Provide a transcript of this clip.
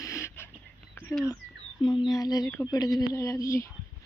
Mummy आलेले कपडे धुवायला लागली.